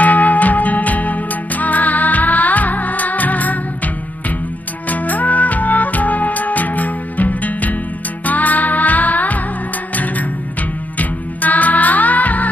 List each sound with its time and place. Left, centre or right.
0.0 s music: left
11.0 s music: left